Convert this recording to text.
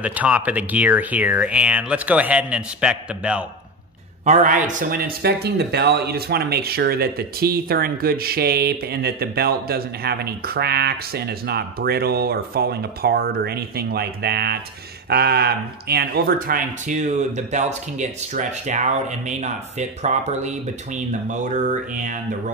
The top of the gear here, and let's go ahead and inspect the belt. All right, so when inspecting the belt, you just want to make sure that the teeth are in good shape and that the belt doesn't have any cracks and is not brittle or falling apart or anything like that. And over time too, the belts can get stretched out and may not fit properly between the motor and the